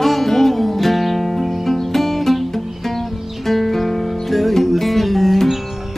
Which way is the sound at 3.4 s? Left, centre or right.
Centre.